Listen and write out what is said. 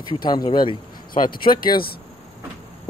A few times already. So the trick is,